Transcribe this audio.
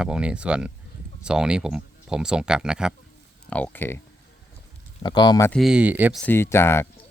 องค์นี้ส่วน 2นี้ผมส่งกลับนะครับ โอเค แล้วก็มาที่ FC จาก